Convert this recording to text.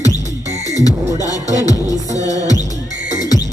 ನೋಡಾಕ ನೈಸ.